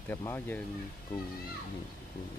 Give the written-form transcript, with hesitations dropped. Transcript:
ទើបមកយើងគូនេះគូ។